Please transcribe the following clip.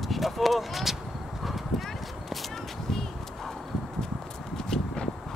Shuffle.